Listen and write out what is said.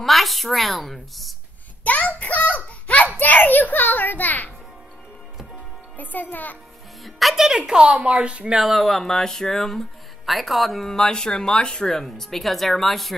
Mushrooms. Don't call! How dare you call her that? This is not... I didn't call Marshmallow a mushroom. I called mushroom mushrooms because they're mushrooms.